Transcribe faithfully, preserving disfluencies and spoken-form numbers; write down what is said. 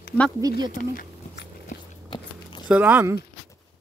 Mach Video to me. Is that on?